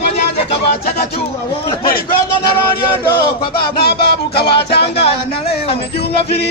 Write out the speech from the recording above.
Nyanya kawachakachua. Ulikwenda na Loliondo kwa babu na babu kawadanganya, amejiunga.